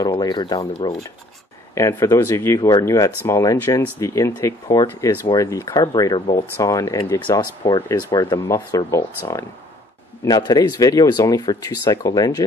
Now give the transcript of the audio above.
Little later down the road. And for those of you who are new at small engines, the intake port is where the carburetor bolts on and the exhaust port is where the muffler bolts on. Now today's video is only for two-cycle engines.